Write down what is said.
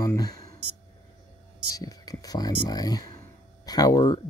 Let's see if I can find my power